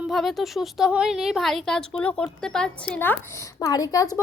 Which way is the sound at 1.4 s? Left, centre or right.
Centre.